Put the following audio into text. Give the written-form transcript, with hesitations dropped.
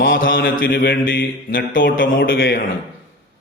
സമാധാനത്തിനു വേണ്ടി നെട്ടോട്ടമോടുകയാണ്.